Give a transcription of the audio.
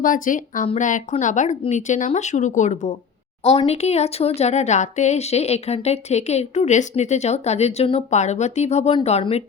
বাজে, আমরা এখন আবার নিচে নামা শুরু করব। অনেকেই আছো যারা রাতে এসে এখানটায় থেকে একটু রেস্ট নিতে চাও, তাদের জন্য পার্বতী ভবন।